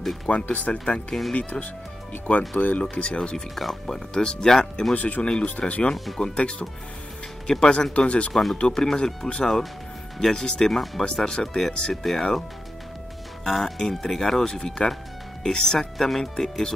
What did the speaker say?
De cuánto está el tanque en litros y cuánto es lo que se ha dosificado. Bueno, entonces ya hemos hecho una ilustración, un contexto. ¿Qué pasa entonces cuando tú oprimas el pulsador? Ya el sistema va a estar seteado a entregar o dosificar exactamente esos